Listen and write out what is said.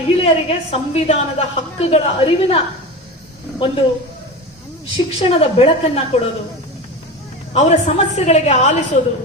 ಮಹಿಳೆಯರಿಗೆ ಸಂವಿಧಾನದ ಹಕ್ಕುಗಳ ಅರಿವಿನ ಒಂದು ಶಿಕ್ಷಣದ ಬೆಳಕನ್ನ ಕೊಡೋದು, ಅವರ ಸಮಸ್ಯೆಗಳಿಗೆ ಆಲಿಸೋದು.